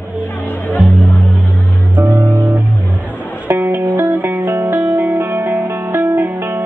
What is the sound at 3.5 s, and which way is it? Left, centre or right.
Music, right.